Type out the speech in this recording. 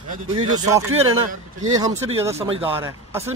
तो ये जो सॉफ्टवेयर है ना, ये हमसे भी ज़्यादा समझदार है। असल।